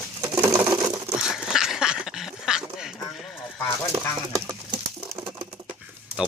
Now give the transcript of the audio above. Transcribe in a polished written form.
ทางลงออกปากมันทางน่ะ ต